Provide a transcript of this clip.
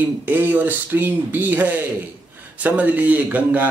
ए और stream B है। समझ लीजिए गंगा।